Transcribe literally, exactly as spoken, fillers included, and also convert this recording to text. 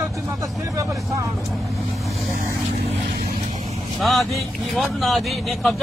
వచ్చిందంతా stay paper ఇస్తాడు. నాది ఈ రోడ్డు నాది, నేను కబ్జా.